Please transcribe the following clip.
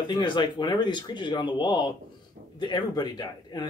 The thing is, like, whenever these creatures got on the wall, everybody died. And I